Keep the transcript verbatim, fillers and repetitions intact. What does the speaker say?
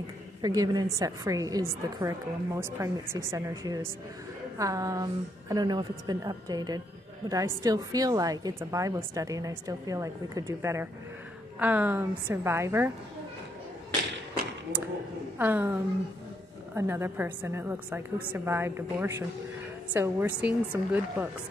Forgiven and Set Free is the curriculum most pregnancy centers use. Um, I don't know if it's been updated, but I still feel like it's a Bible study, and I still feel like we could do better. Um, Survivor. Um, another person, it looks like, who survived abortion. So we're seeing some good books.